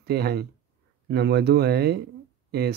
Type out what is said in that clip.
हैं। नंबर 2 है।